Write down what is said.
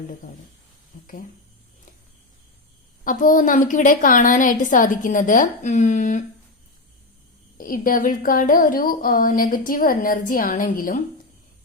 Card. Okay, അപ്പോ നമുക്കിവിടെ കാണാനായിട്ട് സാധിക്കുന്നത് ഈ ഡെവിൾ കാർഡ് ഒരു നെഗറ്റീവ് എനർജി ആണെങ്കിലും.